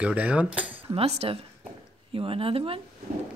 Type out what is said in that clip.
Go down? Must have. You want another one?